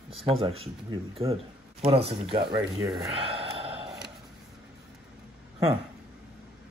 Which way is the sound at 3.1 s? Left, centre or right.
Right.